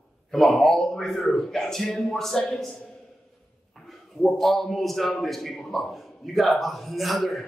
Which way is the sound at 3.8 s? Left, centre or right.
Centre.